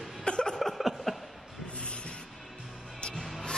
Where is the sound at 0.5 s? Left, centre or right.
Centre.